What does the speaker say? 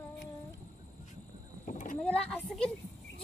मग त्याला असं की.